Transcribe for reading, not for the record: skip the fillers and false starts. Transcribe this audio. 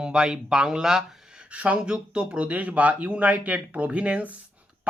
বোম্বাই, বাংলা, সংযুক্ত প্রদেশ বা United Province.